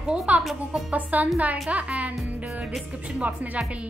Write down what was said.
Hope आप लोगों को पसंद आएगा and description box में जाके।